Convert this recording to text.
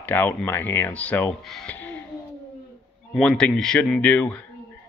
Out in my hands. So one thing you shouldn't do.